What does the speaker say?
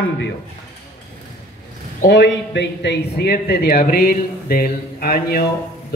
Cambio. Hoy, 27 de abril del año